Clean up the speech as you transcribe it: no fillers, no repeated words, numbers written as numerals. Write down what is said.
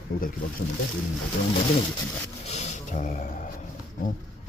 여기다 이렇게 넣어주셨는데 내리는 거고 한번 확인해 보겠습니다. 자,